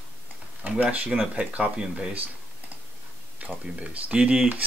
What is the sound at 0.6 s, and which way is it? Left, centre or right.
Speech, right.